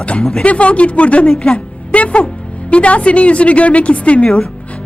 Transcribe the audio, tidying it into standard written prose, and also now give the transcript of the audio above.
Mı beni? Defol git buradan Ekrem. Defol. Bir daha senin yüzünü görmek istemiyorum.